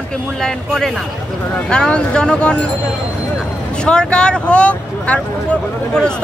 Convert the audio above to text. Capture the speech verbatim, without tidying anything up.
মূল্যায়ন করে না, কারণ জনগণ সরকার হোক আর উপরস্থ।